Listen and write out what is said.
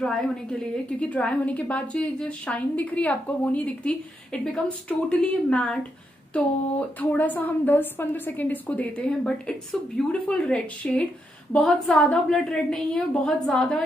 Dry होने के लिए, क्योंकि ड्राई होने के बाद जो शाइन दिख रही है आपको वो नहीं दिखती, it becomes totally mat. तो थोड़ा सा हम 10-15 सेकेंड इसको देते हैं, but it's a beautiful red shade. बहुत ज्यादा ब्लड रेड नहीं है, बहुत ज्यादा।